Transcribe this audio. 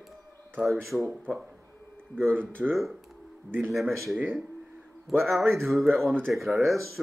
Tabii şu görüntü dinleme şeyi. Ve a'idhu, ve onu tekrar et.